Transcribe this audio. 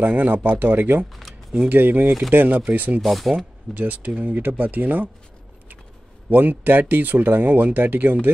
நான் பார்த்த வரைக்கும். இங்கே இவங்கக்கிட்ட என்ன ப்ரைஸ்ன்னு பார்ப்போம். ஜஸ்ட் இவங்ககிட்ட பார்த்தீங்கன்னா 130 சொல்கிறாங்க. 130க்கே வந்து.